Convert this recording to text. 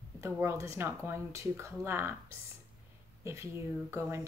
The world is not going to collapse if you go into